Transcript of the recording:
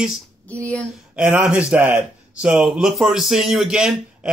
Gideon. And I'm his dad. So look forward to seeing you again.